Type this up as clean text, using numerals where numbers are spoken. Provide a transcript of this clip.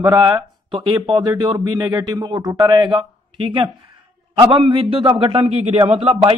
भरा है तो ए पॉजिटिव और बी नेगेटिव में वो टूटा रहेगा, ठीक है। अब हम विद्युत अपघटन की क्रिया, मतलब भाई